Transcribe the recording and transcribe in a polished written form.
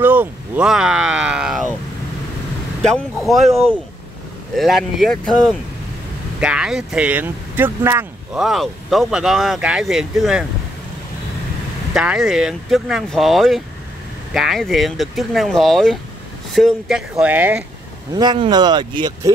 Luôn. Wow, chống khối u, lành vết thương, cải thiện chức năng. Wow, tốt bà con, cải thiện chức năng, cải thiện chức năng phổi, cải thiện được chức năng phổi, xương chắc khỏe, ngăn ngừa việc thiếu.